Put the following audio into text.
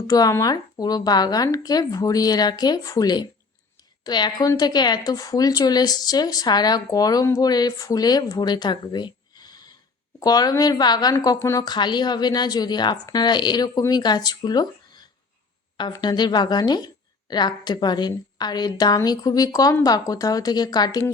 দুটো আমার পুরো বাগানকে ভরিয়ে রাখে ফুলে। তো এখন থেকে এত ফুল চলে এসছে, সারা গরম ভরে ফুলে ভরে থাকবে। গরমের বাগান কখনো খালি হবে না যদি আপনারা এরকমই গাছগুলো আপনাদের বাগানে রাখতে পারেন। আর এর দামই খুবই কম, বা কোথাও থেকে কাটিং।